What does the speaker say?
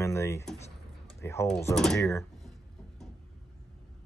In the holes over here.